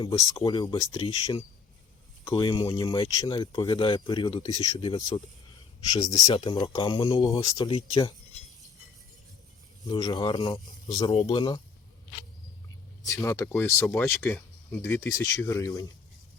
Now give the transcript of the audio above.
Без сколів, без тріщин. Клеймо Німеччина, відповідає періоду 1960 рокам минулого століття. Дуже гарно зроблена. Ціна такої собачки 2000 гривень.